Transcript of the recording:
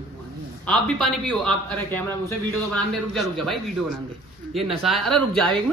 आप भी पानी पियो आप। अरे कैमरा उसे वीडियो तो बना दे, रुक जा रुक जा भाई, वीडियो बना दे, ये नशा है। अरे रुक जा एक मिनट।